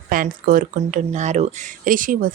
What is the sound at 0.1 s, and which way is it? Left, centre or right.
Speech, right.